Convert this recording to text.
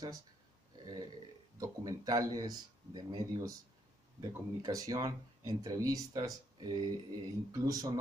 Documentales de medios de comunicación, entrevistas, incluso.